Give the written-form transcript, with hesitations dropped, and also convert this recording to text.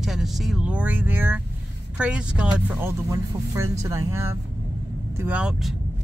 Tennessee, Lori there. Praise God for all the wonderful friends that I have throughout.